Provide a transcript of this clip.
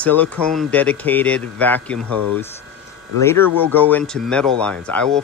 Silicone dedicated vacuum hose. Later we'll go into metal lines. I will